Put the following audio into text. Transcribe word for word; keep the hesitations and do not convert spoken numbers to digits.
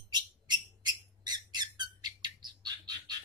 (no speech)